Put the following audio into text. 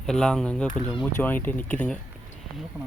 எல்லாம் அங்கங்கே கொஞ்சம் மூச்சு வாங்கிட்டு நிற்கிதுங்க.